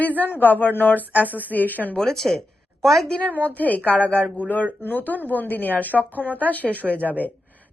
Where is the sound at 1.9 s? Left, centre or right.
Centre.